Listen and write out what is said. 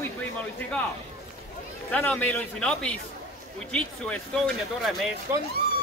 Muid võimalusi ka. Täna meil on siin abis Fujitsu Estonia tore meeskond.